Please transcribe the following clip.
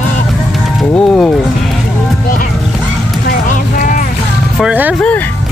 Oh. Forever. Forever?